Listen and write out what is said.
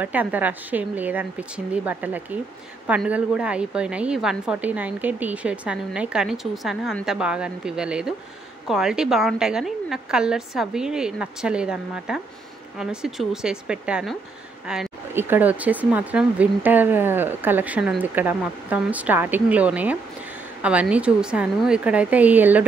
కాబట్టి అంత రష్ ఏం లేదనిపించింది బట్టలకి. పండుగలు కూడా అయిపోయినాయి. 149కే టీ షర్ట్స్ అని ఉన్నాయి, కానీ చూసాను అంత బాగా అనిపించలేదు. క్వాలిటీ బాగుంటాయి కానీ నాకు కలర్స్ అవి నచ్చలేదన్నమాట అనేసి చూసేసి పెట్టాను. అండ్ ఇక్కడ వచ్చేసి మాత్రం వింటర్ కలెక్షన్ ఉంది ఇక్కడ మొత్తం స్టార్టింగ్లోనే అవన్నీ చూశాను. ఇక్కడైతే ఈ ఎల్లో.